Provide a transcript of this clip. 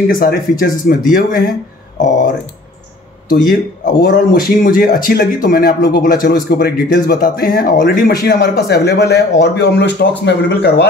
के सारे फीचर्स इसमें दिए हुए हैं। और तो ये ओवरऑल मशीन मुझे अच्छी लगी, तो मैंने आप लोगों को बोला चलो इसके ऊपर एक डिटेल्स बताते हैं। ऑलरेडी मशीन हमारे पास अवेलेबल है और भी हम लोग स्टॉक्स में अवेलेबल करवा।